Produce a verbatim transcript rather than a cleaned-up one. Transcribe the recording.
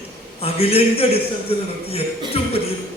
അഖിലേന്ത്യാ അടിസ്ഥാനത്തിൽ നടത്തിയ ഏറ്റവും വലിയൊരു.